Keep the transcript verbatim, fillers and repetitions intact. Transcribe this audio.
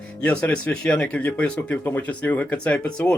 Є серед священиків, єпископів, в тому числі У Г К Ц і П Ц У.